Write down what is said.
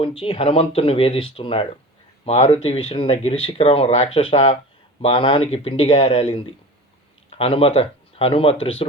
ఉంచి హనుమంతుని వేధిస్తున్నాడు. మారుతి విసిరిన గిరిశిఖరం రాక్షస బాణానికి పిండిగా రాలింది. హనుమ.